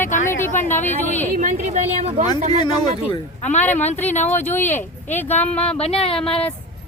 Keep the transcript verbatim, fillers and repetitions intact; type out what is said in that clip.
Committee પણ નવી જોઈએ. મંત્રી બન્યા. મંત્રી નવો જોઈએ. અમારે મંત્રી નવો જોઈએ. એ ગામમાં બન્યા અમારા.